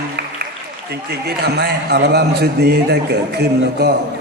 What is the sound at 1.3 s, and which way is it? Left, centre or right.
A man's voice, right.